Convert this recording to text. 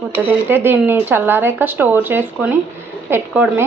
పోతుంది. అంటే దీన్ని చల్లారాక స్టోర్ చేసుకొని పెట్టుకోవడమే.